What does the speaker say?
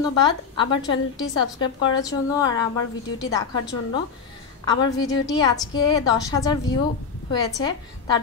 ধন্যবাদ আমার চ্যানেলটি সাবস্ক্রাইব করার জন্য আর আমার ভিডিওটি দেখার জন্য। আমার ভিডিওটি আজকে 10,000 ভিউ হয়েছে, তার।